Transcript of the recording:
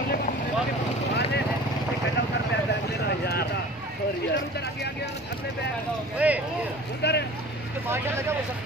उधर।